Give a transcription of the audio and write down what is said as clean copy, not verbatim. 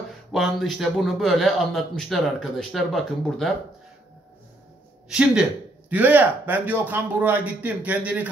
Van işte bunu böyle anlatmışlar arkadaşlar. Bakın burada. Şimdi diyor ya, ben diyor Okan Buruk'a gittim, kendini